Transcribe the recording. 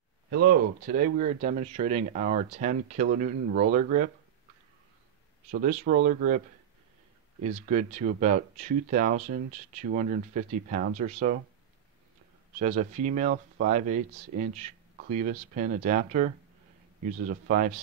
Hello, today we are demonstrating our 10 kilonewton roller grip. So this roller grip is good to about 2,250 pounds or so. So it has a female 5/8 inch clevis pin adapter, uses a 5